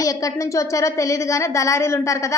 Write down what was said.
ఎక్కడి నుంచి వచ్చారో తెలియదు కానీ దళారీలు ఉంటారు కదా.